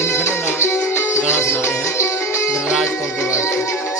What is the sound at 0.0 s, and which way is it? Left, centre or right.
Music, left.